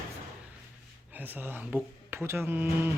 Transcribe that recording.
그래서 목 포장.